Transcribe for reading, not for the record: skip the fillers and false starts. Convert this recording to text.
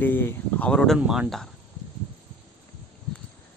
அவருடன் மாண்டார்.